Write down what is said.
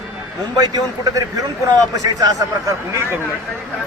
मुंबईत येऊन कुठेतरी फिरून पुन्हा वापस यायचा असा प्रकार कुणीही करू नये.